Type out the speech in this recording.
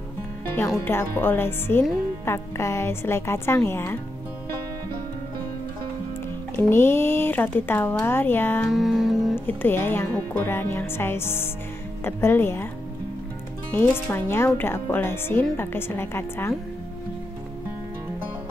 Yang udah aku olesin pakai selai kacang ya. Ini roti tawar yang itu ya, yang ukuran yang size tebel ya. Ini semuanya udah aku olesin pakai selai kacang.